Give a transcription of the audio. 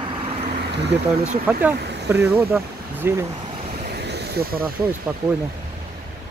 Где-то в лесу. Хотя природа, зелень, все хорошо и спокойно.